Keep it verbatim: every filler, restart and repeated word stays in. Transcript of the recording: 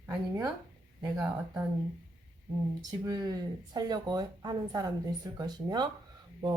아니면 내가 어떤 음, 집을 살려고 하는 사람도 있을 것이며, 뭐.